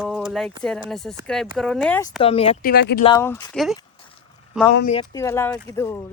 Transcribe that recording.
Like, share અને subscribe કરો ને. તો અમે એક્ટિવા કીધું લાવો, કીધી મા મમ્મી એક્ટિવા લાવે કીધું.